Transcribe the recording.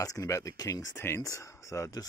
Asking about the king's tents, so I just